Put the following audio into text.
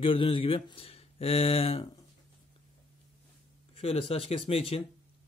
Gördüğünüz gibi. Şöyle saç kesme için.